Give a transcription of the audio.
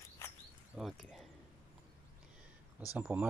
Ok. Osan po.